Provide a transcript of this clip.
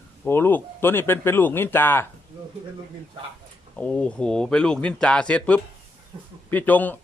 โอ้ลูกตัวนี้เป็นลูกนินจา เป็นลูกนินจา โอ้โหเป็นลูกนินจาเสร็จปุ๊บพี่จง